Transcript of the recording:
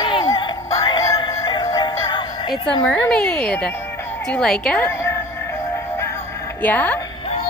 It's a mermaid. Do you like it? Yeah?